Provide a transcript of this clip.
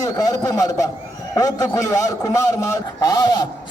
கருப்பு மாடுப்பா. ஊத்துக்குழி ஆர் குமார் மாடு. ஆஹா.